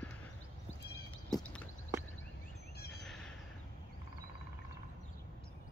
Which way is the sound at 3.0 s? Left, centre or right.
Centre.